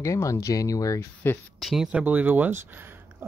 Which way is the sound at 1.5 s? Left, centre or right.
Centre.